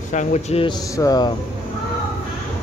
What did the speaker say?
Sandwiches.